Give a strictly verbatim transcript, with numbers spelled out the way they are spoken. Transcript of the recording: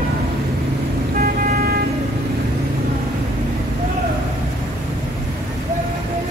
(no speech)